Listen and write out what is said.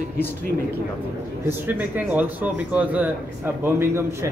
History making. History making also because Birmingham.